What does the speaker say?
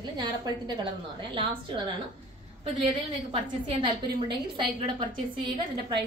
ഞാറപ്പഴത്തിന്റെ colour എന്ന് പറയാം, last കളറാണ്. അപ്പോൾ ഇതിലേതെങ്കിലും നിങ്ങൾക്ക് പർച്ചേസ് ചെയ്യാൻ താല്പര്യമുണ്ടെങ്കിൽ സൈറ്റിലൂടെ പർച്ചേസ് ചെയ്യുക. ഇതിന്റെ പ്രൈസ്.